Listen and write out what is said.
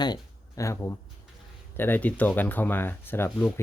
ให้นะครับผม จะได้ติดต่อกันเข้ามาสำหรับลูกเพ